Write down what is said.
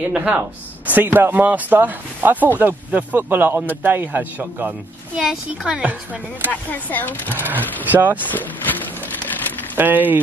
In the house. Seatbelt master. I thought the footballer on the day has shotgun. Yeah, she kind of just went in the back herself. Show us. Hey.